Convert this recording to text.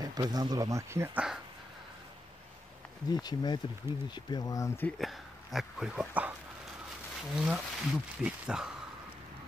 Prendendo la macchina 10 metri, 15 più avanti, eccoli qua, una doppietta.